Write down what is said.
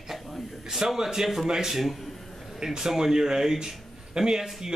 So much information in someone your age. Let me ask you.